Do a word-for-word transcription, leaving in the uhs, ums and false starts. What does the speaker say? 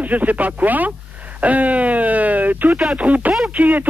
Je sais pas quoi, euh, tout un troupeau qui est